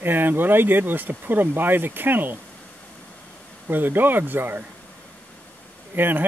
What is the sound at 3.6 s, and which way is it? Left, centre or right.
Speech, right.